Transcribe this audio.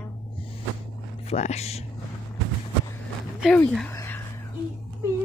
Flash. There we go.